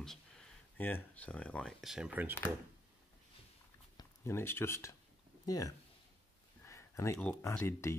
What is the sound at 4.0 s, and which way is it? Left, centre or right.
Speech, centre.